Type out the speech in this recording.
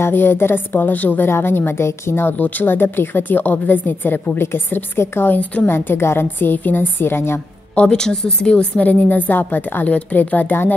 Izjavio je da raspolaže uveravanjima da je Kina odlučila da prihvati obveznice Republike Srpske kao instrumente garancije i finansiranja. Obično su svi usmereni na zapad, ali od pre 2 dana.